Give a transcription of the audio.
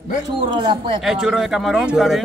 Churro le ha puesto. El churro de camarón, está bien.